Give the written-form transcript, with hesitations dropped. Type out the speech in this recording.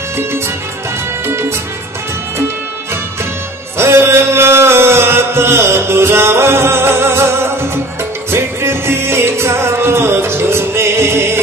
मिटती कालो झुने।